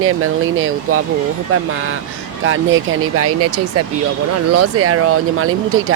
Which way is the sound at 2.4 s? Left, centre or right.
Right.